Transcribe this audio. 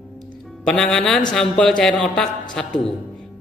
Penanganan sampel cairan otak 1.